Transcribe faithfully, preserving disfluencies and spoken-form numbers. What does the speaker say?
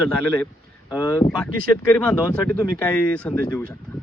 आलेला आहे. अं, बाकी शेतकरी बांधवांसाठी तुम्ही काय संदेश देऊ शकता?